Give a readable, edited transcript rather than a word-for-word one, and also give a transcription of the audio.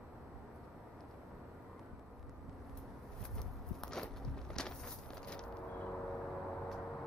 (no speech)